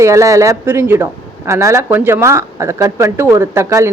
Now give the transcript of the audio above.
இலை இலையாக பிரிஞ்சிடும். அதனால் கொஞ்சமாக அதை கட் பண்ணிட்டு ஒரு தக்காளி.